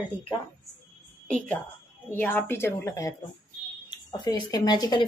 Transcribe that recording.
हल्दी का टीका, ये आप भी ज़रूर लगाया करो। और फिर इसके मैजिकल।